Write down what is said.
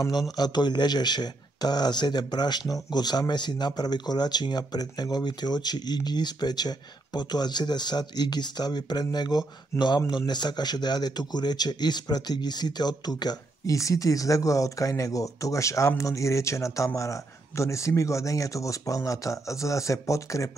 Амнон, а тој лежеше. Таа зеде брашно, го замеси, направи колачиња пред неговите очи и ги испече. Потоа зеде сад и ги стави пред него, но Амнон не сакаше да јаде, туку рече: „Испрати ги сите оттука.“ И сите излегоа од кај него. Тогаш Амнон и рече на Тамара: „Донеси ми го јадењето во спалната, за да се поткрепам.“